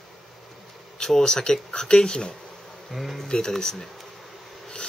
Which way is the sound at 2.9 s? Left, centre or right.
Centre.